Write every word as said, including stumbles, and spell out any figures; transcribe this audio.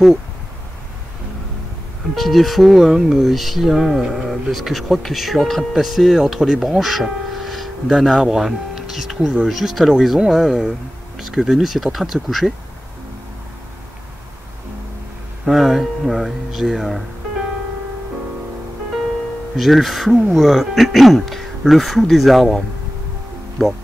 Un petit défaut hein, ici, hein, parce que je crois que je suis en train de passer entre les branches d'un arbre qui se trouve juste à l'horizon, hein, puisque Vénus est en train de se coucher. Ouais, ouais, ouais, j'ai euh, j'ai le flou, euh, le flou des arbres. Bon.